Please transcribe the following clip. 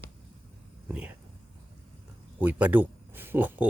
เนี่ย คุยปลาดุกโอ้โห